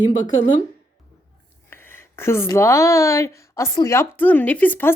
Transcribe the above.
Bakalım. Kızlar, asıl yaptığım nefis pasta.